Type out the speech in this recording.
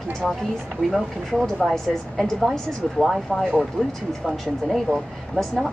Walkie-talkies, remote control devices, and devices with Wi-Fi or Bluetooth functions enabled must not.